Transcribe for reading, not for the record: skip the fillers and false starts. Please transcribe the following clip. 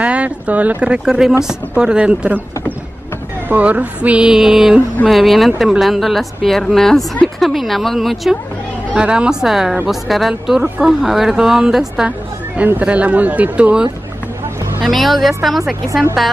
Todo lo que recorrimos por dentro. Por fin me vienen temblando las piernas. Caminamos mucho. Ahora vamos a buscar al turco, a ver dónde está entre la multitud. Amigos, ya estamos aquí sentados.